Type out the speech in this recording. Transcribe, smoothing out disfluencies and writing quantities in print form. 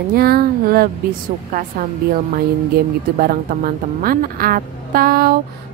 Lebih suka sambil main game gitu bareng teman-teman atau